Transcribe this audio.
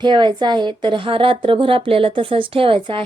ठेवायचा आहे. तर हा रात्रभर आपल्याला तसाच ठेवायचा आहे.